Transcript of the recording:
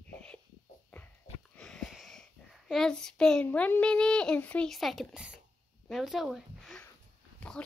It's been 1 minute and 3 seconds. Now it's over.